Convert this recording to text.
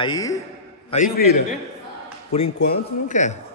Aí vira. Por enquanto não quer.